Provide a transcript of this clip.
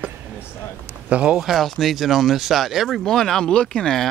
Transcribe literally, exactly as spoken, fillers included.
On this side. The whole house needs it on this side. Every one I'm looking at.